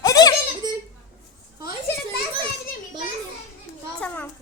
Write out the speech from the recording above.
Edeyim. Hayır, ben sayabilir miyim? Ben sayabilir miyim? Tamam.